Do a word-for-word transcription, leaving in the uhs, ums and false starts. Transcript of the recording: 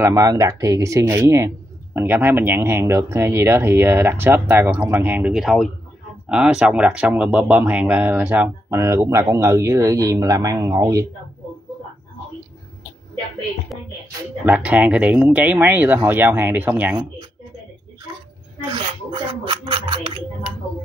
Làm ơn đặt thì suy nghĩ nha, mình cảm thấy mình nhận hàng được gì đó thì đặt shop ta, còn không đặt hàng được thì thôi. Đó, xong rồi đặt xong rồi bơm bơm hàng là, là sao? Mình cũng là con người chứ cái gì mà làm ăn ngộ vậy. Đặt hàng thì điện muốn cháy máy vậy ta, hồi giao hàng thì không nhận.